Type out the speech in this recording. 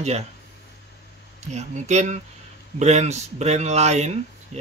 Ya, mungkin brand lain ya.